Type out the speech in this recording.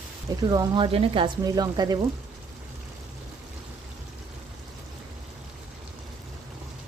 একটু রং হওয়ার জন্য কাশ্মীরি লঙ্কা দেবো।